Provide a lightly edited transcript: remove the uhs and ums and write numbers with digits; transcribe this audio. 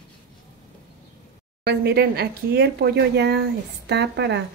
Pues miren, aquí el pollo ya está para